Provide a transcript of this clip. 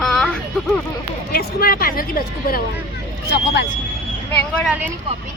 યશકુમાર પાછળથી બચકું ભરાવવાનું ચોકો પાછળ. Mango ડાલીની copy.